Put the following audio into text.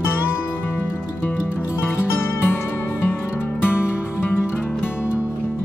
(no speech)